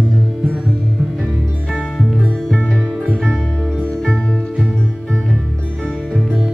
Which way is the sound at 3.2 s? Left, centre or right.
Centre.